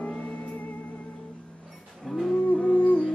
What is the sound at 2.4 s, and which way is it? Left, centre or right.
Music, left.